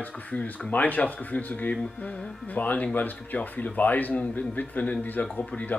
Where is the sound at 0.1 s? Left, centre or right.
Left.